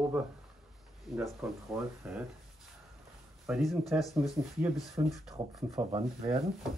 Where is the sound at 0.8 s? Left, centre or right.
Centre.